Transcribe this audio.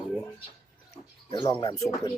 เดี๋ยวลองน้ำซุปเพิ่น